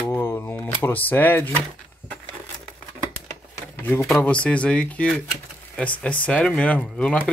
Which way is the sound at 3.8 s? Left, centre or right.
Left.